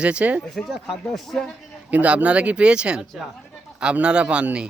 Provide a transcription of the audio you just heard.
এসেছে, এসেছে, খাদ্য এসছে। কিন্তু আপনারা কি পেয়েছেন? আপনারা পাননি।